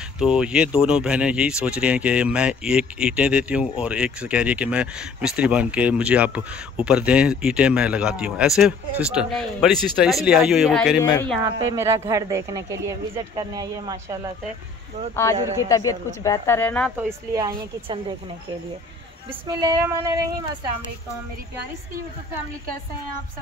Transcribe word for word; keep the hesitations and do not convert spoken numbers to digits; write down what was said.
तो ये दोनों बहनें यही सोच रही हैं कि मैं एक ईंटें देती हूँ और एक से कह रही है कि मैं मिस्त्री बन के मुझे आप ऊपर दें ईंटें, मैं लगाती हूँ। ऐसे सिस्टर, बड़ी सिस्टर इसलिए आई हुई है, वो कह रही मैं यहाँ पे मेरा घर देखने के लिए विजिट करने आई है। माशाल्लाह से आज उनकी तबीयत कुछ बेहतर है ना, तो इसलिए आई है किचन देखने के लिए। बिस्मिल्लाहिर्रहमानिर्रहीम, अस्सलाम वालेकुम मेरी प्यारी सी यूट्यूब फैमिली, कैसे हैं आप सब?